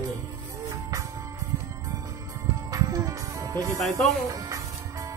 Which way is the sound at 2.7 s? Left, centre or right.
Right.